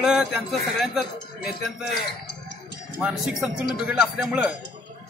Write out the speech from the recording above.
त्यांचं सगळ्यांचं नेत्यांचं मानसिक संतुलन बिघडलं असल्यामुळं.